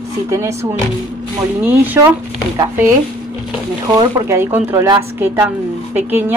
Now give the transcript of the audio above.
Si tenés un molinillo de café, mejor, porque ahí controlás qué tan pequeña